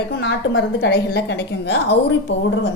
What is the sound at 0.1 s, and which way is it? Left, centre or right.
A woman's voice, left.